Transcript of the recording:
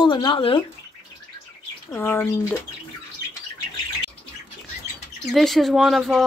Than that though. And this is one of our